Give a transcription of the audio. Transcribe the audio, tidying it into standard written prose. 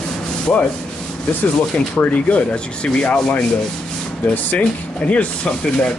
But this is looking pretty good. As you can see, we outlined the sink. And here's something that